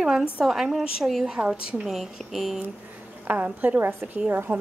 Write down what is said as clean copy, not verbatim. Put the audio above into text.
Everyone, so I'm going to show you how to make a Play-Doh recipe or a